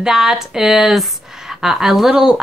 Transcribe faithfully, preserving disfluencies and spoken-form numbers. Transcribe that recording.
That is uh, a little.